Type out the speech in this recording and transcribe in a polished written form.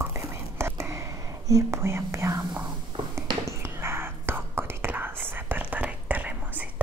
Ovviamente. E poi abbiamo il tocco di classe per dare cremosità.